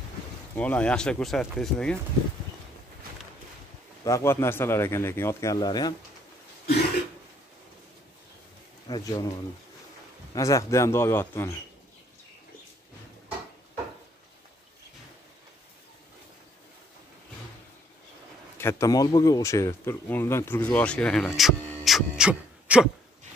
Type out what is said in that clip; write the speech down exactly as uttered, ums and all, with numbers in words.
Mollarni yaxshilab ko'rsatib bersin. Baquvvat narsalar ekan, lekin yotganlari ham. Jonivorlar. Maza qilib ham deb yotdi mana. Katta mol bo'lgan o'xshaydi. Bir o'rnidan turgizib yuborish kerak ular. Chu chu chu chu.